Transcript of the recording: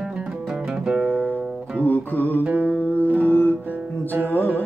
Kukulu.